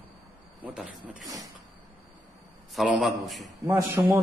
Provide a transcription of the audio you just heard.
Мо дар хизмати халқ. Саломат бошед. Ман шумо.